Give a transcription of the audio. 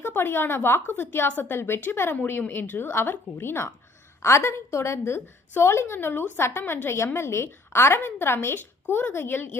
அதிகப்படியான வாக்கு வித்தியாசத்தில் வெற்றி பெற முடியும் என்று அவர் கூறினார். அதனைத் தொடர்ந்து சோழிங்கநல்லூர் சட்டமன்ற MLA Aravind Ramesh கூறுகையில்,